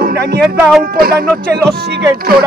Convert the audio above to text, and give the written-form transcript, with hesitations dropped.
Una mierda, aún por la noche lo sigue llorando.